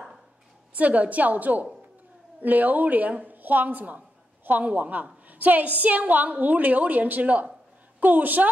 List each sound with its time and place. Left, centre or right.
0.7 s a woman's voice: right